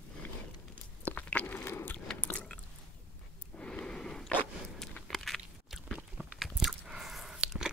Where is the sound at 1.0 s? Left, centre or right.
Left.